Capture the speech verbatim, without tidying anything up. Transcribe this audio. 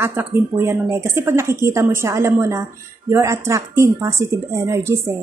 Attract din po yan ng negative. Kasi pag nakikita mo siya, alam mo na you're attracting positive energies eh.